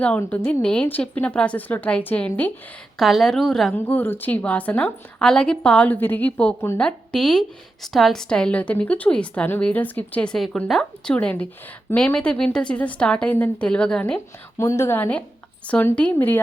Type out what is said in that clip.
ఉంటుంది. నేను చెప్పిన ప్రాసెస్లో ట్రై చేయండి. కలరు, రంగు, రుచి, వాసన, అలాగే పాలు విరిగిపోకుండా టీ స్టాల్ స్టైల్లో అయితే మీకు చూపిస్తాను. వీడియో స్కిప్ చేసేయకుండా చూడండి. మేమైతే winter season start అయిందని తెలియగానే ముందుగానే సొంటి మిరియాలు.